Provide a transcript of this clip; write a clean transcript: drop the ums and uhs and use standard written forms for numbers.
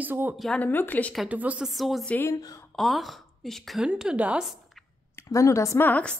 So, ja, eine Möglichkeit. Du wirst es so sehen, ach, ich könnte das. Wenn du das magst.